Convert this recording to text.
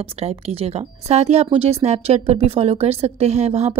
Subscribe कीजिएगा। साथ ही आप मुझे स्नैपचैट पर भी फॉलो कर सकते हैं, वहाँ पर।